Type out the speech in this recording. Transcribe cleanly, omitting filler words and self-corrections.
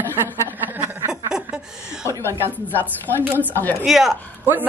Und über den ganzen Satz freuen wir uns auch. Ja. Und